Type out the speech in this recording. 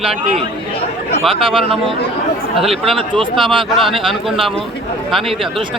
ఇలాంటి వాతావరణము అసలు ఎప్పుడైనా చూస్తామా కూడా అని అనుకున్నాము. కానీ ఇది అదృష్టం.